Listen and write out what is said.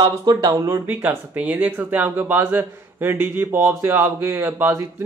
आप उसको डाउनलोड भी कर सकते हैं। ये देख सकते हैं आपके पास डीजी पॉप से आपके पास इतनी।